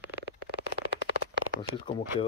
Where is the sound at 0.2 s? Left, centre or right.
Right.